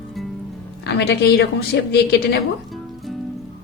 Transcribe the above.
আমি এটাকে এইরকম শেপ দিয়ে কেটে নেব।